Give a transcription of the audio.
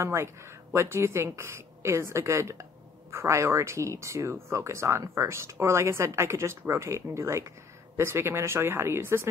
Like, what do you think is a good priority to focus on first? Or like I said, I could just rotate and do like, this week I'm going to show you how to use this